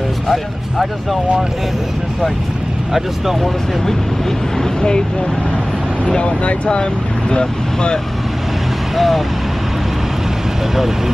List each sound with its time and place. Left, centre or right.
6.0 s speech: left
8.9 s speech: centre